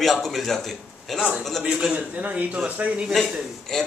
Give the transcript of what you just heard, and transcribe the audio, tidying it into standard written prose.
भी आपको मिल जाते हैं ना, मतलब you can मिलते ना, यही तो मसला, ये नहीं बेचते।